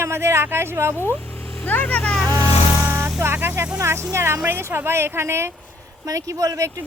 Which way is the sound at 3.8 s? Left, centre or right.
Right.